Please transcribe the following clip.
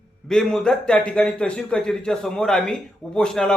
बेमुदत त्या ठिकाणी तहसील कचेरीच्या समोर आम्ही उपोषणाला.